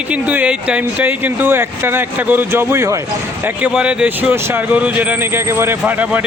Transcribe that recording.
কিন্তু এই টাইমটাই কিন্তু একটা না একটা গরু জবই হয়, একেবারে দেশীয় ষাঁড় গরু, যেটা নাকি একেবারে ফাটাফাটি।